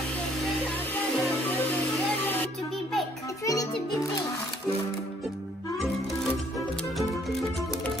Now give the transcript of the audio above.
To be baked. It's ready to be baked.